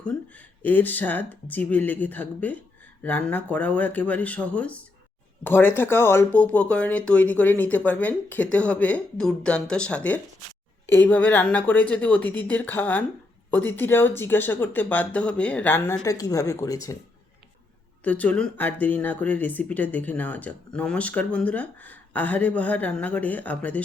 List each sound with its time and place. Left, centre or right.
0.3 s speech: centre
18.0 s speech: centre